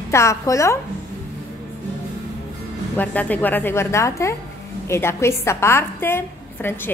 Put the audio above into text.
Spettacolo. Guardate, guardate, guardate. E da questa parte Francesco.